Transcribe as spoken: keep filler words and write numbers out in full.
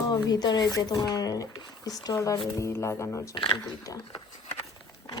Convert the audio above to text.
ও, ভিতরে যে তোমার স্টলার লাগানোর জন্য দুইটা।